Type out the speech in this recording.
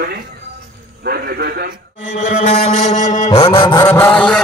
ओम धर्माय।